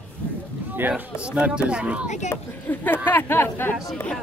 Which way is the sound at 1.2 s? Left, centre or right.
Centre.